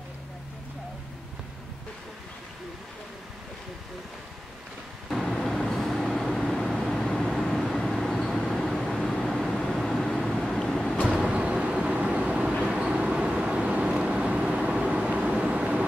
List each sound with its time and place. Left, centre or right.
5.3 s vehicle: centre
11.2 s vehicle: right